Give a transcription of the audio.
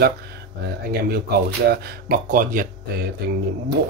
Anh em yêu cầu sẽ bọc co nhiệt để thành những bộ.